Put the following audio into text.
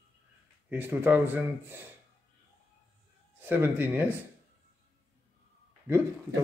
Is 2017, yes? Good?